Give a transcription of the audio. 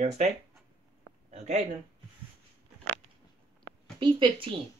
Gonna stay? Okay, then. B15.